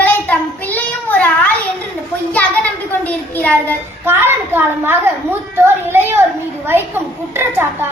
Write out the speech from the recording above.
தம் பிள்ளையும் ஒரு ஆள் என்று பொய்யாக நம்பிக்கொண்டிருக்கிறார்கள். காலம் காலமாக மூத்தோர் இளையோர் மீது வைக்கும் குற்றச்சாட்டால்.